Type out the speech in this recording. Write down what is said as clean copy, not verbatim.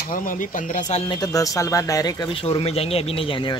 हम अभी 15 साल नहीं तो 10 साल बाद डायरेक्ट अभी शोरूम में जाएंगे, अभी नहीं जाने वाले।